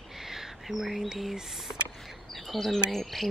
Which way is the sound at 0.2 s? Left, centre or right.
Centre.